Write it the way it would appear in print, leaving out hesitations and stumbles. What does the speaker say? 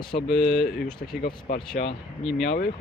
Osoby już takiego wsparcia nie miały.